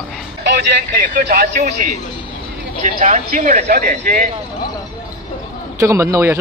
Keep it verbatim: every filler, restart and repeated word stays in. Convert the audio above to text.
包间可以喝茶休息，品尝精味的小点心。这个门楼也是。